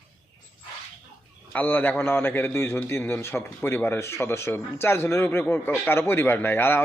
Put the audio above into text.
আল্লাহ দেখো না, অনেকের দুইজন তিনজন সব পরিবারের সদস্য, চারজনের উপরে কারো পরিবার নাই। আর।